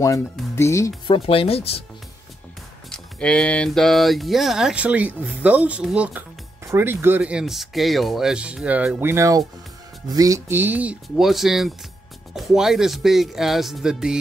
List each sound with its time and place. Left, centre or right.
0.0 s speech: centre
2.9 s speech: centre